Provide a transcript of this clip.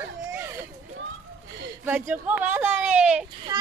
Bajuku basah nih.